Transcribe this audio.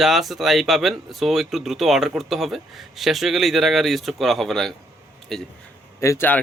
যা আছে তাই পাবেন। সো একটু দ্রুত অর্ডার করতে হবে, শেষ হয়ে গেলে ঈদের আগে আর রিস্টক করা হবে না। এই যে এই হচ্ছে।